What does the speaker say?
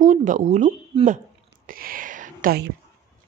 بقوله م. طيب.